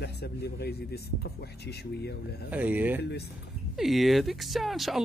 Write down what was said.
على حساب اللي بغى يزيد يسقف واحد شي شوية ولا هذا. اييه. يمكن له يسقف. اييه، ديك الساعة ان شاء.